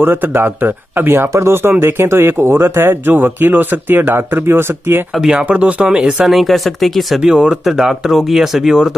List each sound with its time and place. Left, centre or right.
0.0 s speech: right
5.5 s speech: right
5.9 s speech: centre
6.3 s speech: centre
7.2 s speech: centre